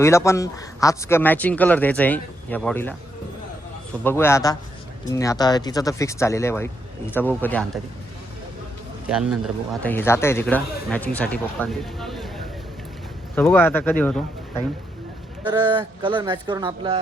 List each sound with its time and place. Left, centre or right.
0.0 s speech: centre
4.0 s speech: centre
9.0 s speech: centre
9.8 s speech: centre
13.3 s speech: centre
15.4 s speech: centre